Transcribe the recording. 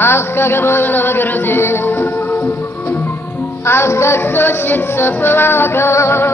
Ах, как больно в груди, ах, как хочется плакать.